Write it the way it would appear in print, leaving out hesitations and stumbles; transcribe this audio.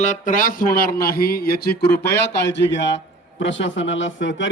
त्रास होणार नाही याची कृपया काळजी घ्या. प्रशासनाला सहकार्य.